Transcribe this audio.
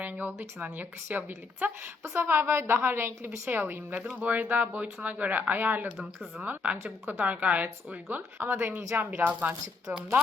Rengi olduğu için hani yakışıyor birlikte. Bu sefer böyle daha renkli bir şey alayım dedim. Bu arada boyutuna göre ayarladım kızımın. Bence bu kadar gayet uygun. Ama deneyeceğim birazdan çıktığımda.